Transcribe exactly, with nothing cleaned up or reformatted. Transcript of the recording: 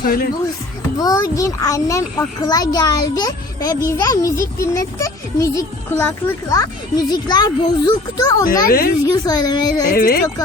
Söyle. Bu, bugün annem okula geldi ve bize müzik dinletti. Müzik kulaklıkla müzikler bozuktu. Onlar Evet. düzgün söylemeye çalıştı. Evet. Çok.